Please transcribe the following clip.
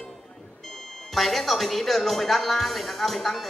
หมายเลขต่อไปนี้เดินลงไปด้านล่างเลยนะคะไปตั้งแถ